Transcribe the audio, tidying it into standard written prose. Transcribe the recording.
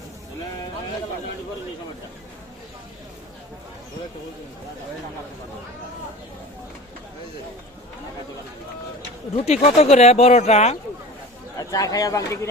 রুটি কত করে বড়টা? চা খাইয়া বাংটি।